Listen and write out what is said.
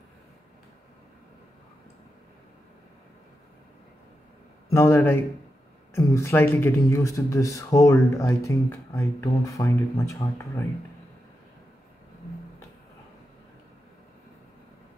Now that I am slightly getting used to this hold, I think I don't find it much hard to write.